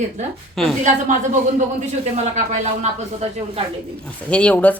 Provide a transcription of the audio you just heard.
घेतलं पण तिला असं माझं बघून बघून ती शिवते, मला कापायला लावून आपण स्वतः शिवून काढले तिने. असं हे एवढंच.